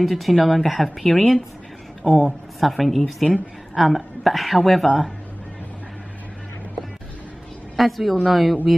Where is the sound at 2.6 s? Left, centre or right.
Centre.